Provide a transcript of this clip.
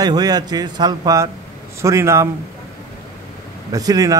হয়ে আছে sulphur, psorinum, Bacillinum.